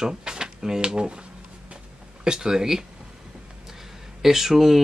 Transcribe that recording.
Me llegó esto de aquí. Es un